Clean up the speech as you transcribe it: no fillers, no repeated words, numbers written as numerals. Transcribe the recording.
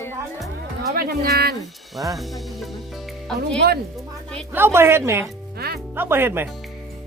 เอาไปทำงาน มา ของลุงพล เราบ่เฮ็ดแหม ฮะ เราบ่เฮ็ดแหม